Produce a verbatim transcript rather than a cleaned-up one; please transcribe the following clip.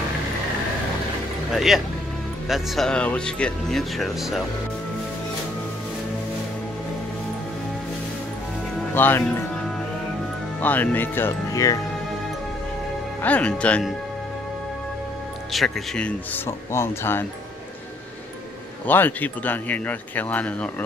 But yeah, that's uh, what you get in the intro, so. A lot of, a lot of makeup here. I haven't done trick-or-treating in a long time. A lot of people down here in North Carolina don't really.